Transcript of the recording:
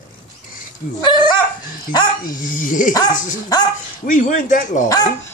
Yes. We weren't that long.